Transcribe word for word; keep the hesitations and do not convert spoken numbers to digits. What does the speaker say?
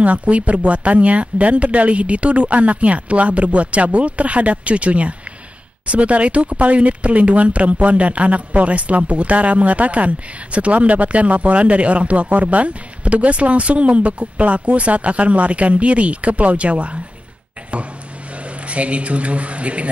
Mengakui perbuatannya dan berdalih dituduh anaknya telah berbuat cabul terhadap cucunya. Sementara itu, Kepala Unit Perlindungan Perempuan dan Anak Polres Lampung Utara mengatakan, setelah mendapatkan laporan dari orang tua korban, petugas langsung membekuk pelaku saat akan melarikan diri ke Pulau Jawa. Saya dituduh, difitnah.